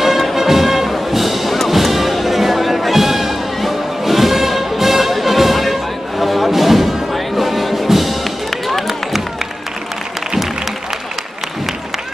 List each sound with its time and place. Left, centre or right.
0.0 s music: centre